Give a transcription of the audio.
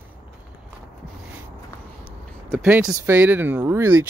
The paint is faded and really